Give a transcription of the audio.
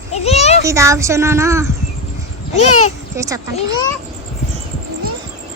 ఇది ఆప్షన్ చేస్తాను.